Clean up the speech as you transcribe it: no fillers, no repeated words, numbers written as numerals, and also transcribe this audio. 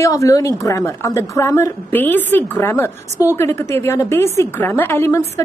Of learning grammar. அந்த grammar, பேசிக் grammar, ஸ்போக்கனுக்கு தேவையான பேசிக் grammar elements.